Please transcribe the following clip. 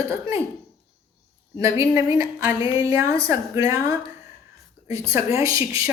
नाही. नवीन नवीन आलेल्या सगळ्या सगळ्या शिक्षण.